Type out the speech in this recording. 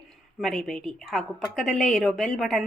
ಮರಿಬೇಡಿ. ಹಾಗೂ ಪಕ್ಕದಲ್ಲೇ ಇರೋ ಬೆಲ್ ಬಟನ್.